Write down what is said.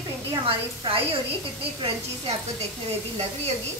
भिंडी हमारी फ्राई हो रही है, कितनी क्रंची से आपको देखने में भी लग रही होगी।